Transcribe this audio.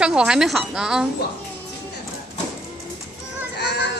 伤口还没好呢啊。